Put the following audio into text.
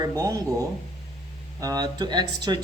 Bong Go to extradite.